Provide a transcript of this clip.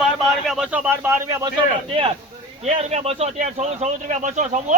12, 12 રૂપિયા, 212, 12 રૂપિયા, 213, 13 રૂપિયા, 213, 14, 14 રૂપિયા, 214.